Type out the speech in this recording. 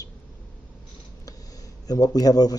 And what we have over